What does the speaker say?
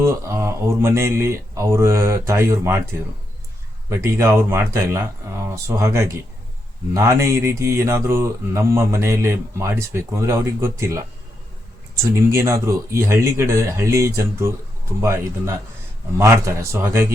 ಅವ್ರ ಮನೆಯಲ್ಲಿ ಅವ್ರ ತಾಯಿಯವ್ರು ಮಾಡ್ತಿದ್ರು, ಬಟ್ ಈಗ ಅವ್ರು ಮಾಡ್ತಾ ಇಲ್ಲ. ಸೊ ಹಾಗಾಗಿ ನಾನೇ ಈ ರೀತಿ ಏನಾದರೂ ನಮ್ಮ ಮನೆಯಲ್ಲಿ ಮಾಡಿಸ್ಬೇಕು ಅಂದರೆ ಅವ್ರಿಗೆ ಗೊತ್ತಿಲ್ಲ. ಸೊ ನಿಮಗೇನಾದರೂ ಈ ಹಳ್ಳಿ ಕಡೆ ಹಳ್ಳಿ ಜನರು ತುಂಬ ಇದನ್ನು ಮಾಡ್ತಾರೆ. ಸೊ ಹಾಗಾಗಿ.